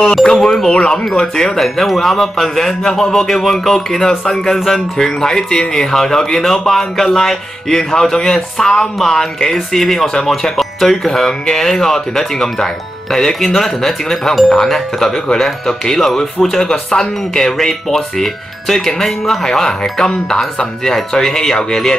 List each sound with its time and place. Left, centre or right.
0.0 s speech: centre
1.0 s speech: centre
19.8 s speech: left